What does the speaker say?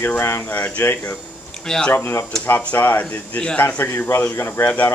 Get around Jacob, jumping up the top side. Did you kind of figure your brother was going to grab that?